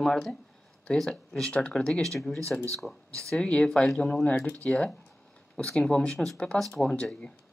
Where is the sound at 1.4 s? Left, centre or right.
Left.